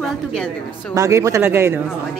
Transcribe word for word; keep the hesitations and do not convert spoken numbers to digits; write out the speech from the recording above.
Well together. So, Bagay po talaga eh, no? Oo,